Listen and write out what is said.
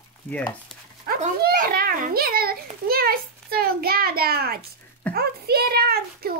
Jest. Otwieram! Nie, no, nie masz co gadać. Otwieram tu.